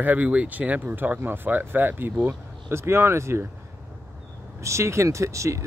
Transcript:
Heavyweight champ. We were talking about fat, fat people. Let's be honest here.